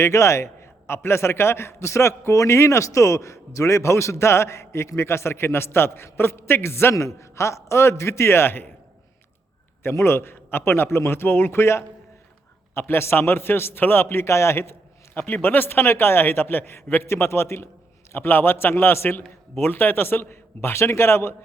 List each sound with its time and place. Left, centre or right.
0.0 s a man's voice: left
9.8 s a man's voice: left